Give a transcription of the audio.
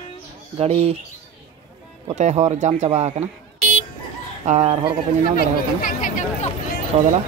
ᱜᱟᱹᱰᱤ ᱠᱚᱛᱮ ᱦᱚᱨ ᱡᱟᱢ ᱪᱟᱵᱟ ᱟᱠᱟᱱᱟ᱾ ᱟᱨ ᱦᱚᱲ ᱠᱚᱯᱮ ᱧᱮᱞ ᱧᱟᱢ ᱫᱟᱲᱮᱭᱟᱠᱚ ᱠᱟᱱᱟ᱾ ᱛᱚ ᱫᱮᱞᱟ᱾